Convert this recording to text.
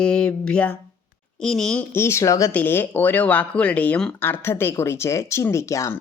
ഇനി ഈ ശ്ലോകത്തിലെ ഓരോ വാക്കുകളുടെയും അർത്ഥത്തെക്കുറിച്ച് ചിന്തിക്കാം.